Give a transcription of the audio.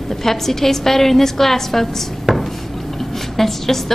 The Pepsi tastes better in this glass, folks. That's just the